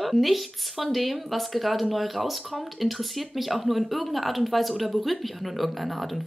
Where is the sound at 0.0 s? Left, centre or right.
Centre.